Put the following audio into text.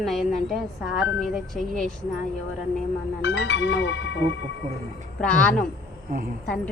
ఏంటంటే సారు మీద చెయ్యి వేసిన ఎవరన్నా ఏమన్నా అన్న ఒప్పుకోడు. ప్రాణం తండ్రి.